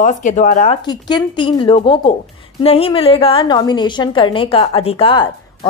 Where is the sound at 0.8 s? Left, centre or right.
Centre.